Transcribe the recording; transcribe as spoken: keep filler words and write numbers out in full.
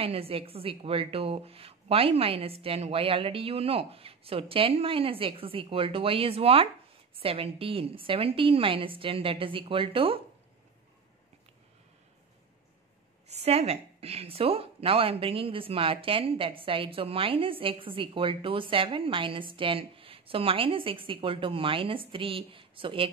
Minus x is equal to y minus ten. Y already you know. So ten minus x is equal to y is what? seventeen. seventeen minus ten, that is equal to seven. So now I am bringing this ten that side. So minus x is equal to seven minus ten. So minus x equal to minus three. So x